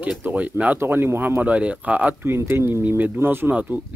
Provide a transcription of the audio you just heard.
Ke toxoy. Mais a toxo ni Muhammadu a de, xa a tuyinte ɲi mime duna su na tu.